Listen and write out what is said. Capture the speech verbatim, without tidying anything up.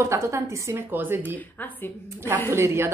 Portato tantissime cose di Ah, sì. cartoleria.